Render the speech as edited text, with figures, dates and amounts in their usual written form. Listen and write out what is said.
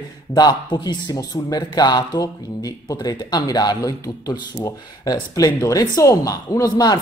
Da pochissimo sul mercato, quindi potrete ammirarlo in tutto il suo splendore. Insomma, uno smartphone.